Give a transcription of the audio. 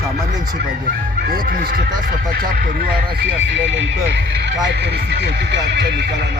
सामान्यांशी पाहिजे. एकनिष्ठता स्वतःच्या परिवाराशी असल्यानंतर काय परिस्थिती होती ते आजच्या निकालानं.